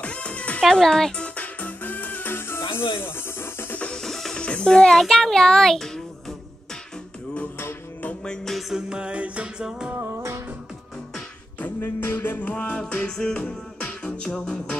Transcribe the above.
Trong rồi. Cả người rồi. Người ở trong rồi. Nụ hồng mong manh như sương mai trong gió, anh nâng niu đem hoa về giữ trong.